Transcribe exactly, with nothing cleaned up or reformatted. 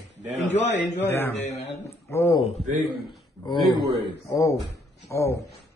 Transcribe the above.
Damn. Enjoy, enjoy your Damn. Day, man. Oh. Big, big words. Oh. Oh.